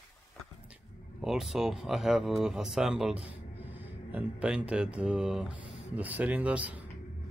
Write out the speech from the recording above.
Also, I have assembled and painted the cylinders.